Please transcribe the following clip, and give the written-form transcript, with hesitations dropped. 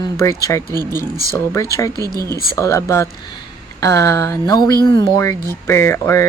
Birth chart reading. So, birth chart reading is all about knowing more deeper or